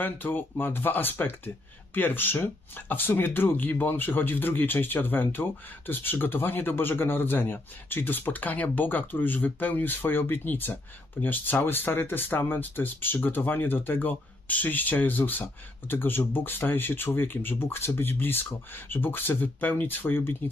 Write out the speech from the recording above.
Adwentu ma dwa aspekty. Pierwszy, a w sumie drugi, bo on przychodzi w drugiej części Adwentu, to jest przygotowanie do Bożego Narodzenia, czyli do spotkania Boga, który już wypełnił swoje obietnice, ponieważ cały Stary Testament to jest przygotowanie do tego przyjścia Jezusa, do tego, że Bóg staje się człowiekiem, że Bóg chce być blisko, że Bóg chce wypełnić swoje obietnice.